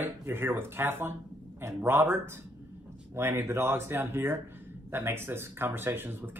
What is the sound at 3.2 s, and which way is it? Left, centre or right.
Speech, right.